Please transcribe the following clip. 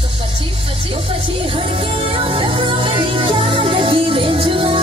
પછી પછી પછી હડકે. ક્યાં લગી રેન્જમાં.